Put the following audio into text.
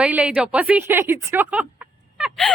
જોઈ લેજો પછી કહેજો.